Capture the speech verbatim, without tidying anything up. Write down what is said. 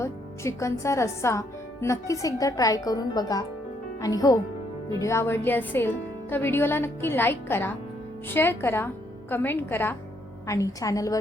चिकनचा रस्सा नक्कीच एकदा ट्राय करून बघा. आणि हो, व्हिडिओ आवडली असेल तर व्हिडिओला नक्की लाईक करा, शेअर करा, कमेंट करा आणि चॅनलवर.